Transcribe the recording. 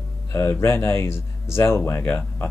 Renee Zellweger.